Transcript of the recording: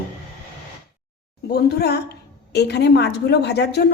বন্ধুরা, এখানে মাছগুলো ভাজার জন্য।